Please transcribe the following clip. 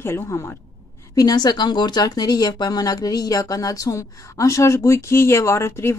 Համար։ Ֆինանսական գործարքների և պայմանագրերի իրականացում, անշարժ գույքի և առևտրի։